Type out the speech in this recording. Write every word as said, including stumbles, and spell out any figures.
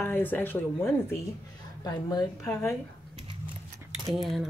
It's actually a onesie by Mud Pie. And